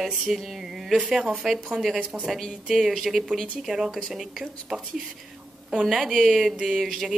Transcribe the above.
C'est le faire en fait prendre des responsabilités, je dirais, politiques, alors que ce n'est que sportif. On a je dirais,